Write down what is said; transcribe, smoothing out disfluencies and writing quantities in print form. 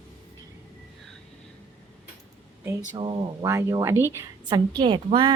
เตโช วาโย อันนี้สังเกตว่า